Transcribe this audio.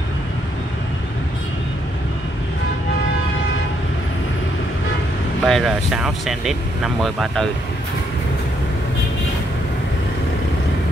BR6 Sandit 5034.